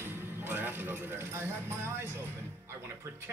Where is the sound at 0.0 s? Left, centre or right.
Right.